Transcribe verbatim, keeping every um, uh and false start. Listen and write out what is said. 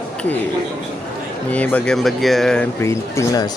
Okey. Ni bahagian-bahagian printing lah.